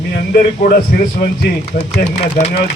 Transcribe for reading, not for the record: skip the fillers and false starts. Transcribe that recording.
మీ అందరికీ కూడా శిరస్సు వంచి ప్రత్యేకంగా ధన్యవాదాలు.